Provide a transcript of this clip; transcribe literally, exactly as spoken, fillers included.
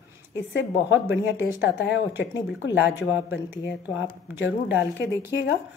इससे बहुत बढ़िया टेस्ट आता है और चटनी बिल्कुल लाजवाब बनती है। तो आप ज़रूर डाल के देखिएगा।